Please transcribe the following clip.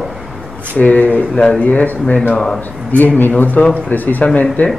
Las 10 menos 10 minutos precisamente.